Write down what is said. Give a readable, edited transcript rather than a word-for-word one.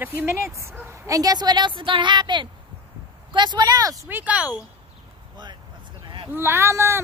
A few minutes, and guess what else is gonna happen? Guess what else, Rico? What? What's gonna happen? Llama.